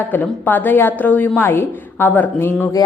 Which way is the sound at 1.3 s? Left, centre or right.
Left.